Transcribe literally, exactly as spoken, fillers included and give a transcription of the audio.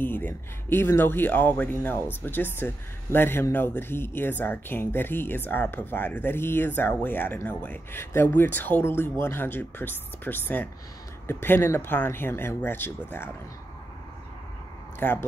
And even though he already knows, but just to let him know that he is our king, that he is our provider, that he is our way out of no way, that we're totally one hundred percent dependent upon him and wretched without him. God bless.